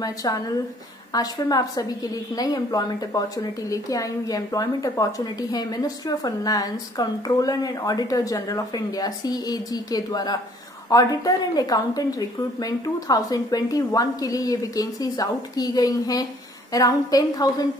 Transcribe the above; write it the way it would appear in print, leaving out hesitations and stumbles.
My channel. आज फिर मैं आप सभी के लिए एक नई एम्प्लॉयमेंट अपॉर्चुनिटी लेके आई हूँ। ये एम्प्लॉयमेंट अपॉर्चुनिटी है Ministry of Finance Controller and Auditor General of India CAG के द्वारा। Auditor and accountant recruitment 2021 के लिए ये वैकेंसीज आउट की गई हैं। अराउंड 10,000।